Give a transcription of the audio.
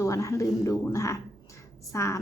ตัวนะลืมดูนะคะ3